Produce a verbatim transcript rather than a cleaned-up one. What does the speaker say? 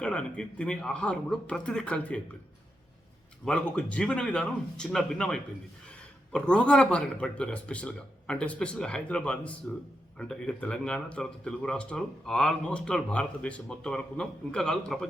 బతకడానికి తినే ఆహారంలో ప్రతిదీ కల్తీ అయిపోయింది. వాళ్ళకు ఒక జీవన విధానం చిన్న భిన్నం అయిపోయింది. రోగాల బారిన పడిపోయారు. ఎస్పెషల్గా అంటే ఎస్పెషల్గా హైదరాబాద్ అంటే ఇక తెలంగాణ తర్వాత తెలుగు రాష్ట్రాలు, ఆల్మోస్ట్ ఆల్ భారతదేశం మొత్తం అనుకుందాం, ఇంకా కాదు ప్రపంచం.